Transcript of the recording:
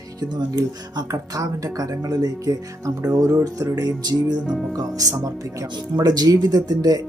ആഗ്രഹിക്കുന്നുവെങ്കിൽ ആ കർത്താവിന്റെ കരങ്ങളിലേക്ക് നമ്മുടെ ഓരോരുത്തരുടെയും ജീവിതം നമുക്ക് സമർപ്പിക്കാം. നമ്മുടെ ജീവിതത്തിന്റെ